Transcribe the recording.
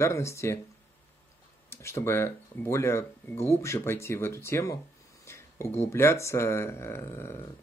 Чтобы более глубже пойти в эту тему, углубляться.